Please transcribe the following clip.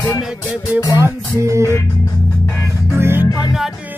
To make everyone see. Do it, man, I do.